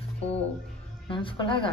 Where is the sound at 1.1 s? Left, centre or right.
Left.